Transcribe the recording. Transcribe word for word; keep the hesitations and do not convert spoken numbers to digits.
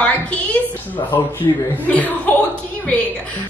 Car keys. This is a whole key ring. Whole key ring.